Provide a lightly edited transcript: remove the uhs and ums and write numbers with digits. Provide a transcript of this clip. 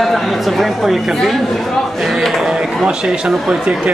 אנחנו צוברים פה יקבים, כמו שיש לנו פה את יקב.